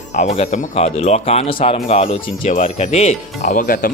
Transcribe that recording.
అవగతము కాదు. లోకానుసారంగా ఆలోచించే వారికి అది అవగతం.